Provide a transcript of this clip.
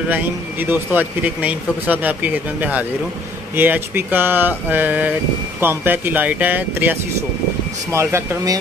रहीम जी दोस्तों, आज फिर एक नई इन्फो के साथ मैं आपकी खिदमत में हाजिर हूँ। ये HP का कॉम्पैक्ट की लाइट है 8300 स्मॉल फैक्टर में।